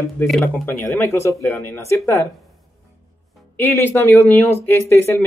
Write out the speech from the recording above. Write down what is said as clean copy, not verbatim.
Desde la compañía de Microsoft. Le dan en aceptar. Y listo, amigos míos, este es el